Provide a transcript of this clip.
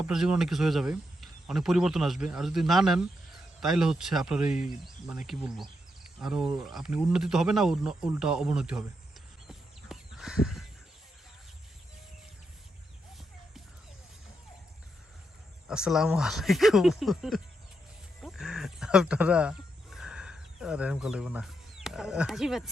আপনার জীবনে অনেক কিছু হয়ে যাবে, অনেক পরিবর্তন আসবে। আর যদি না নেন তাইলে হচ্ছে আপনার এই মানে কি বলবো, আরও আপনি উন্নতি তো হবে না, উল্টা অবনতি হবে। আসসালামু আলাইকুম। আপনারা আর এরকম করলে না। হাসি পাচ্ছে।